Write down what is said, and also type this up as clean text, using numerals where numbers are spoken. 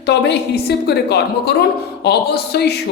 তবে হিসেব করে কর্ম করুন, অবশ্যই।